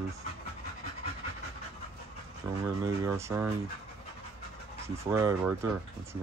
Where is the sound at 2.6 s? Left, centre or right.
Centre.